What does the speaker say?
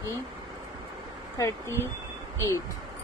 38.